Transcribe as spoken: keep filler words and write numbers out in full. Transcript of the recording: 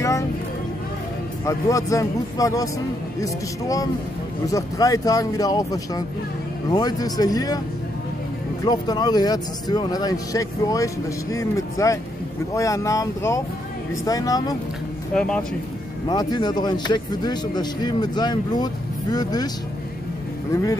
Hat dort sein Blut vergossen, ist gestorben und ist nach drei Tagen wieder auferstanden. Und heute ist er hier und klopft an eure Herzenstür und hat einen Scheck für euch, unterschrieben mit, sein, mit eurem Namen drauf. Wie ist dein Name? Äh, Martin. Martin hat auch einen Scheck für dich, unterschrieben mit seinem Blut für dich. Und den will